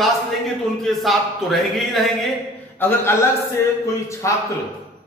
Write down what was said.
Class लेंगे तो उनके साथ तो रहेंगे ही रहेंगे। अगर अलग से कोई छात्र